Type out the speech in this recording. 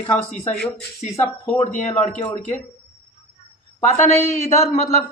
दिखाओ शीशा, यो शीशा फोड़ दिए हैं लड़के उड़के, पता नहीं इधर मतलब।